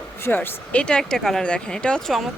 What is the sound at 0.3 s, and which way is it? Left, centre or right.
Speech, left.